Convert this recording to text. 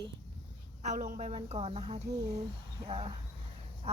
เอาลงไปวันก่อนนะคะที่